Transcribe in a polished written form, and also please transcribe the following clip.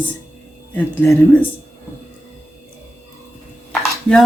Etlerimiz.